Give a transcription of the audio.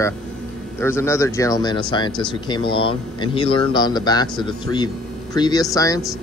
There was another gentleman, a scientist, who came along, and he learned on the backs of the three previous science.